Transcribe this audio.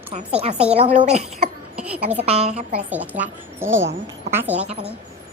สามสี่เอาสี่ลงรูไปเลยครับ เรามี spare นะครับคนละสีอากิระสีเหลืองป๊าป๊าสีอะไรครับอันนี้